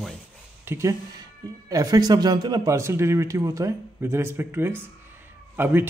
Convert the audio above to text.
y, ठीक है। F x आप जानते हैं ना, पार्शियल डेरिवेटिव होता है with respect to x. अभी।